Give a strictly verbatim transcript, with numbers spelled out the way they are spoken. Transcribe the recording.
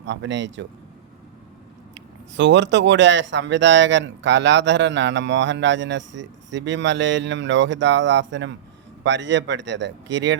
അഭിനയിച്ചു. സുഹൃത്തു കൂടിയായ സംവിധായകൻ കലാധരനാണ് മോഹൻരാജിനെ സിബി മലയിലിനും ലോഹിതദാസിനും പരിചയപ്പെടുത്തിയത്. കിരീട.